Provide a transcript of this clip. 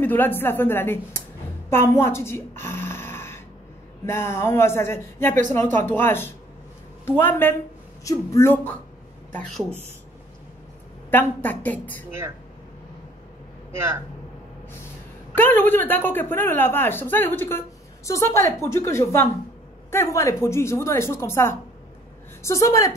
000 dollars d'ici la fin de l'année. Par mois, tu dis, ah, non, il n'y a personne dans notre entourage. Toi-même, tu bloques ta chose dans ta tête. Quand je vous dis maintenant que prenez le lavage, c'est pour ça que je vous dis que ce ne sont pas les produits que je vends. Quand je vous vends les produits, je vous donne les choses comme ça. Ce ne sont pas les